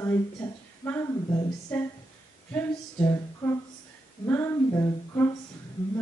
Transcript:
Side touch, mambo step, coaster cross, mambo cross.